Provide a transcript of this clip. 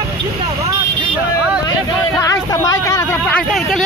आहिस्ता माइक आ रहा है, आहिस्ता चलिए।